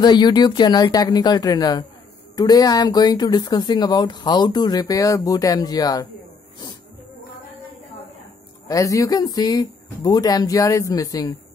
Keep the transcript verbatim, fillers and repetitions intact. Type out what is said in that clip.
The YouTube channel Technical Trainer. Today I am going to discussing about how to repair boot M G R. As you can see, boot M G R is missing.